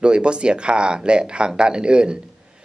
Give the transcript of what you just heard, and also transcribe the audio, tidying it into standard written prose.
ໂດຍບໍ່ເສຍຄ່າ ແລະ ທາງດ້ານອື່ນໆ.